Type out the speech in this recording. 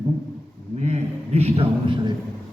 ন্যায় নিষ্ঠা অনুসারে।